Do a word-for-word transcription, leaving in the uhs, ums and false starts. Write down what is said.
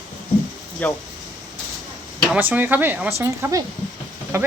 যাও, আমার সঙ্গে খাবে, আমার সঙ্গে খাবে, খাবে।